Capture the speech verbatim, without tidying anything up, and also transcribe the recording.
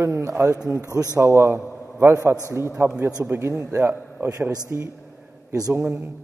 Alten Grüssauer Wallfahrtslied haben wir zu Beginn der Eucharistie gesungen.